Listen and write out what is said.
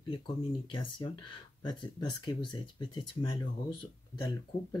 Les communications, parce que vous êtes peut-être malheureuse dans le couple.